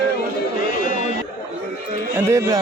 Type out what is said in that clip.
ఎంత చెప్పినా?